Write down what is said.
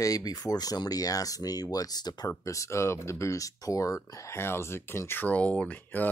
Before somebody asks me what's the purpose of the boost port, how's it controlled,